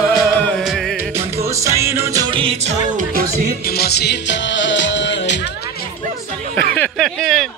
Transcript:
मनको साइनो जोडी छौ कोसी मसित।